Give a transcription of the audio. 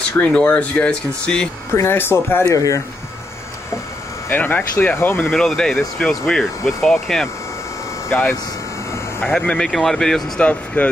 Screen door, as you guys can see. Pretty nice little patio here. And I'm actually at home in the middle of the day. This feels weird with fall camp. Guys, I haven't been making a lot of videos and stuff because